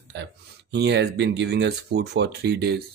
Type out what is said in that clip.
है। He has been giving us food for 3 days.